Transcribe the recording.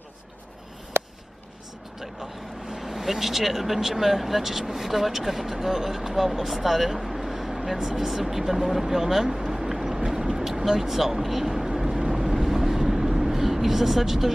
Tutaj, o. Będziemy lecieć po pudełeczkę do tego rytuału Ostary, więc wysyłki będą robione. No i co? I w zasadzie to